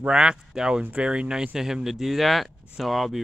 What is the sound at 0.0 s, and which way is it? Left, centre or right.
A man's voice, centre.